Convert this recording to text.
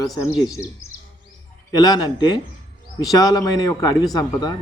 వ్యవసాయం చేసేది. ఎలానంటే విశాలమైన యొక్క అడవి సంపద,